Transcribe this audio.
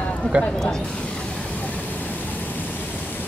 Okay.